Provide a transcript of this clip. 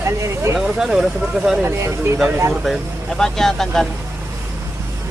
Walang ano sana, walang support ka sana eh. Sa dulo daw niya suporta yun. Eh, ba't kaya tanggal?